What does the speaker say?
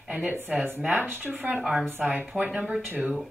And it says match to front armscye, point number 2,